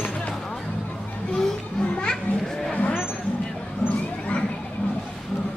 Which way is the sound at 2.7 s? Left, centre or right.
Left.